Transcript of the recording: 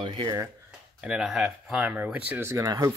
Here, and then I have primer, which is gonna hopefully.